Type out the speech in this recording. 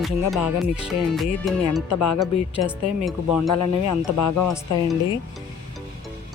కొంచెంగా బాగా మిక్స్ చేయండి. దీన్ని ఎంత బాగా బీట్ చేస్తే మీకు బోండాలు అనేవి అంత బాగా వస్తాయండి.